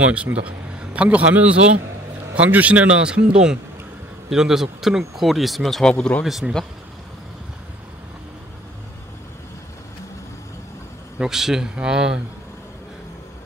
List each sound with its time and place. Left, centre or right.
0.1 s a man's voice: right; by 6.1 s centre
6.4 s speech: centre
11.1 s speech: centre